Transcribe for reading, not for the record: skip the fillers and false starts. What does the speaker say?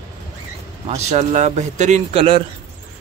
माशाल्लाह, बेहतरीन कलर।